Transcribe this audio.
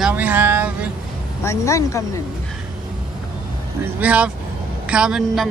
Now we have line 9 coming in. We have cabin number.